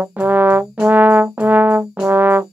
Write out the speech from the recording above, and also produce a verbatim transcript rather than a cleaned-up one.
(no speech)